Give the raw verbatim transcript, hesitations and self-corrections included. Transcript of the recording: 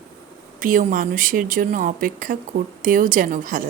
প্রিয় মানুষের জন্য অপেক্ষা করতেও যেন ভালো।